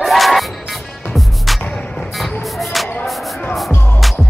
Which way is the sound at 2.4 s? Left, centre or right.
Centre.